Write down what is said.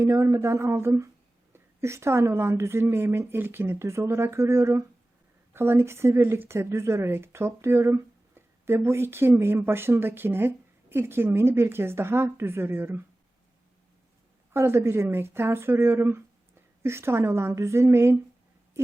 Örmeden aldım. 3 tane olan düz ilmeğimin ilkini düz olarak örüyorum. Kalan ikisini birlikte düz örerek topluyorum. Ve bu iki ilmeğin başındakini, ilk ilmeğini bir kez daha düz örüyorum. Arada bir ilmek ters örüyorum. 3 tane olan düz ilmeğin